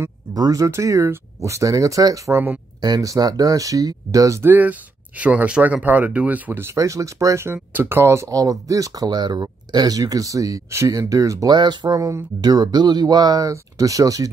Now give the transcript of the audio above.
Bruiser tears, withstanding attacks from him. And it's not done. She does this, showing her striking power to do this with his facial expression to cause all of this collateral. As you can see, she endures blasts from him, durability-wise, to show she's